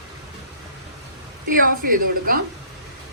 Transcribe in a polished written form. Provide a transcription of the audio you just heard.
തീ ഓഫ് ചെയ്ത് കൊടുക്കാം.